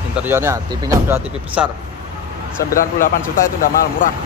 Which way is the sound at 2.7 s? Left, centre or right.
Left.